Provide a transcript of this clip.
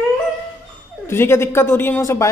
तुझे क्या दिक्कत हो रही है? मैं उसे बाय।